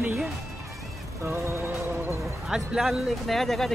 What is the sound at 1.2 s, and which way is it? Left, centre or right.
Music, right.